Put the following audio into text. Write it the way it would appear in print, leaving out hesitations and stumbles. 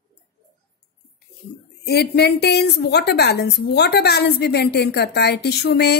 It maintains water balance, water balance भी maintain करता है टिश्यू में।